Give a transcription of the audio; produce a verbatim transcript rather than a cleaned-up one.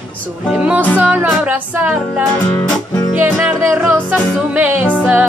Solemos solo abrazarla, llenar de rosas su mesa.